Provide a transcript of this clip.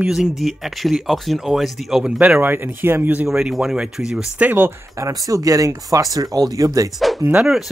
Using the actually OxygenOS, the open beta, right? And here I'm using already One UI 3.0 stable, and I'm still getting faster all the updates. Another